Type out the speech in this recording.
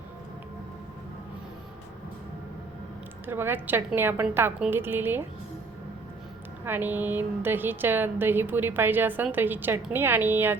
तर बघा, चटणी आपण टाकून घेतलेली आहे आणि दहीपुरी पाहिजे असेल तर ही चटणी आणि या.